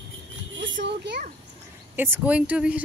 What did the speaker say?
वो सो गया। It's going to be.